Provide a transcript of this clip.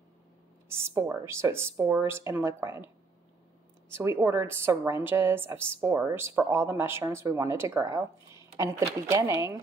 Spores, so it's spores and liquid. So we ordered syringes of spores for all the mushrooms we wanted to grow. And at the beginning,